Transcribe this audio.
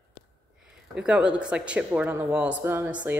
We've got what looks like chipboard on the walls, but honestly,